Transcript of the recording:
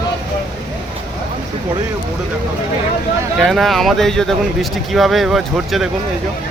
কেননা আমাদের এই যে দেখুন বৃষ্টি কীভাবে এবার ঝরছে, দেখুন এই যে।